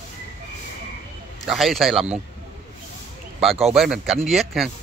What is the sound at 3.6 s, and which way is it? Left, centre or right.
Speech, centre.